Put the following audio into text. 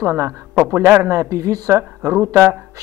Популярная певица Рута.